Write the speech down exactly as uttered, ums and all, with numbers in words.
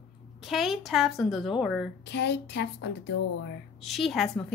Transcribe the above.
Kate taps on the door. Kate taps on the door. She has my